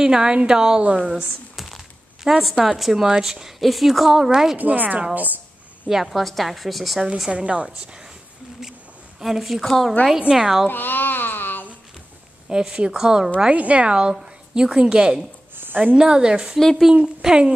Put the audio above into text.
$79. That's not too much. If you call right now. Tax. Yeah, plus tax, which is $77. And if you call right now, you can get another flipping penguin.